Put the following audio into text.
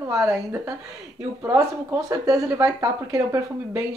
No ar ainda. E o próximo com certeza ele vai estar, porque ele é um perfume bem